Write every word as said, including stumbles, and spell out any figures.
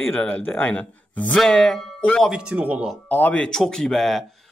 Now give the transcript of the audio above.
Herhalde aynen. Ve o Victini Holo. Abi çok iyi be.